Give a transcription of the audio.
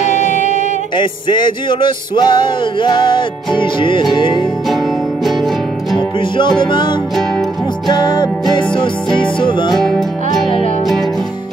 Et c'est dur le soir à digérer. En plus, genre demain, on se tape des saucisses au vin. Ah là là.